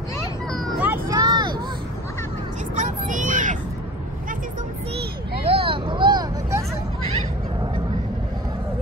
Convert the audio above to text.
Guys, just don't see. Guys, just don't see.